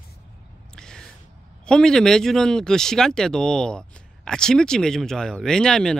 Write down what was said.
호미를 매주는 그 시간대도 아침 일찍 매주면 좋아요. 왜냐하면.